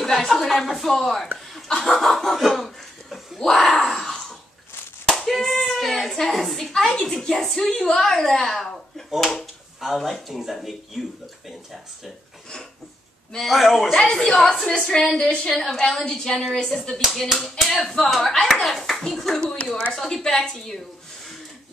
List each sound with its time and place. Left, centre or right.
0.3 s speech: centre
2.5 s a sound: centre
5.0 s clapping: centre
5.3 s a sound: centre
6.6 s a woman's voice: centre
13.4 s speech: centre
14.0 s a woman's voice: centre
15.5 s speech: centre
16.1 s a woman's voice: centre